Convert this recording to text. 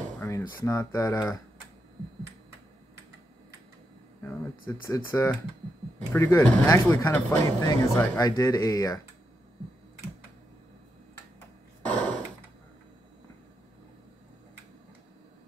I mean, it's not that, you know, it's pretty good. And actually, kind of funny thing is I did a